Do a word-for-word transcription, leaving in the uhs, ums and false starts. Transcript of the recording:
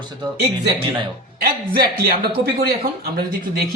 তো এক্স্যাক্টলি। নায়ক। এক্স্যাক্টলি। আমরা কপি করি এখন, আমরা যদি একটু দেখি।